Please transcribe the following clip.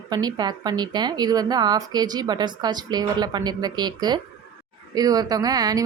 பண்ணி பேக் பண்ணிட்டேன். இது வந்து 1/2 கேஜி பட்டர்ஸ்காட்ச் ஃப்ளேவரில் பண்ணியிருந்த கேக்கு. இது ஒருத்தவங்க.